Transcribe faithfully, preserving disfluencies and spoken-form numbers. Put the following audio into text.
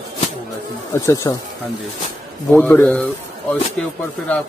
होगा इसमें। अच्छा अच्छा, हाँ जी, बहुत बढ़िया। और इसके ऊपर फिर आप।